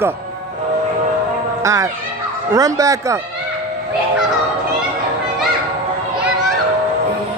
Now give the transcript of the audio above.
Up. All right, run back up.